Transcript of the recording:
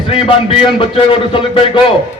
ಶ್ರೀಮಾನ್ BN ಬಚ್ಚೇಗೌಡರು ಸಲ್ಲಬೇಕು.